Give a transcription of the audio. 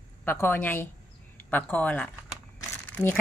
ปลาค่อใหญ่ ปลาค่อล่ะ มี